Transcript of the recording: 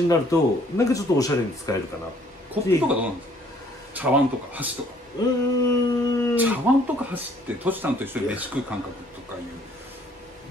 になると、なんかちょっとおしゃれに使えるかな。コップとかどうなんですか？茶碗とか箸とか。茶碗とか箸ってトシさんと一緒に飯食う感覚とかいう。